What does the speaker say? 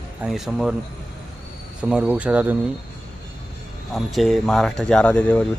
आणि समोर समोर बघू शकता तुम्ही आमचे महाराष्ट्राचे आराध्य दैवत.